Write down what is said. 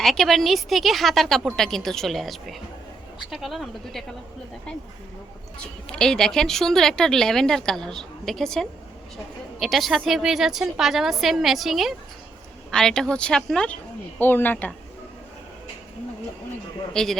একেবারে নিচ থেকে হাতার কাপড়টা কিন্তু চলে আসবে। পাঁচটা কালার, আমরা দুইটা কালার খুলে দেখাই। এই দেখেন সুন্দর একটা ল্যাভেন্ডার কালার, দেখেছেন? এটার সাথে পেয়ে যাচ্ছেন পাজামা সেম ম্যাচিং এ। আর এটা হচ্ছে আপনার ওড়নাটা, এই যে।